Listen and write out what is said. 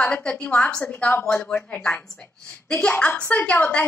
स्वागत करती हूँ आप सभी का बॉलीवुड हेडलाइंस में। देखिए, अक्सर क्या होता है।